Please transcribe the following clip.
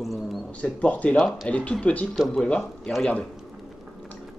Cette portée-là, elle est toute petite comme vous pouvez le voir. Et regardez.